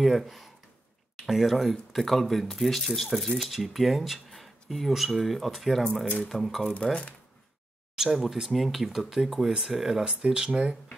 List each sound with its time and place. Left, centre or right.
0.0 s speech: centre
7.9 s speech: centre